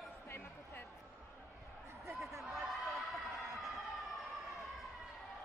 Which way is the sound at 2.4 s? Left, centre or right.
Centre.